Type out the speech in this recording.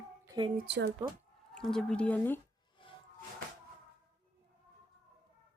খেয়ে নিচ্ছি অল্প যে বিরিয়ানি।